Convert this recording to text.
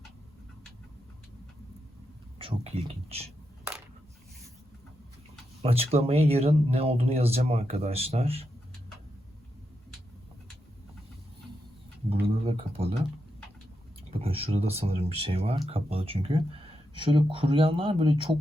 Çok ilginç. Açıklamaya yarın ne olduğunu yazacağım arkadaşlar. Buraları da kapalı. Bakın şurada sanırım bir şey var. Kapalı çünkü. Şöyle kuruyanlar böyle çok